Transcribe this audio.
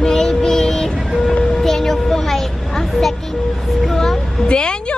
Maybe Daniel for my second school. Daniel?